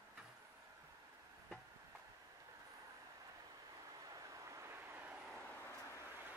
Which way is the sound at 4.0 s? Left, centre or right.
Right.